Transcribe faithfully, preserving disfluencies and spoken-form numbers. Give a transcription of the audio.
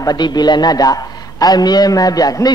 ပတိပိလနတ္တအမြဲမပြနှိ